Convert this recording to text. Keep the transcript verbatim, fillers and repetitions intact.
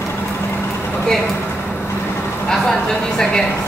Okay. Last one, twenty seconds.